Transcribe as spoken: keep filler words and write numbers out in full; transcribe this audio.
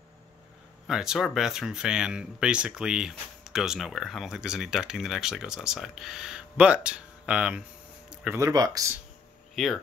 All right, so our bathroom fan basically goes nowhere. I don't think there's any ducting that actually goes outside. But um, we have a litter box here.